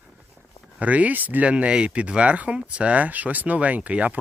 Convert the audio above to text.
Рись для неї під верхом — це щось новеньке. Я